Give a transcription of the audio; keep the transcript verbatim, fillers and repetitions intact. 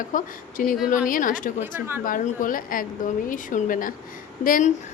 দেখো চিনিগুলো নিয়ে নষ্ট করছে, বারণ করলে একদমই শুনবে না। দেন।